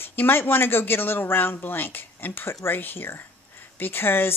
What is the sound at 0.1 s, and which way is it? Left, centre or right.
Speech, left.